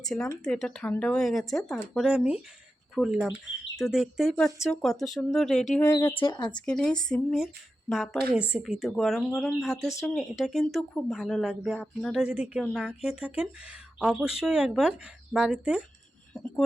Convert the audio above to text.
ছিলাম, তো এটা ঠান্ডা হয়ে গেছে, তারপরে আমি খুললাম। তো দেখতেই পাচ্ছ কত সুন্দর রেডি হয়ে গেছে আজকের এই সিমের ভাপা রেসিপি। তো গরম গরম ভাতের সঙ্গে এটা কিন্তু খুব ভালো লাগবে। আপনারা যদি কেউ না খেয়ে থাকেন অবশ্যই একবার বাড়িতে।